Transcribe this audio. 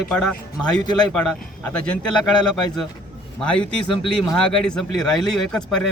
पाडा, महायुतीलाही पाडा. आता जनतेला कळायला पाहिजे, महायुती संपली, महाआघाडी संपली, राहिली एकच पर्याय.